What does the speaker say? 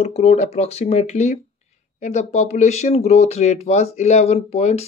Crore approximately, and the population growth rate was 11.